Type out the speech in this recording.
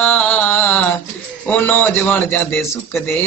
اوہ نوجوان جاندے سکدے۔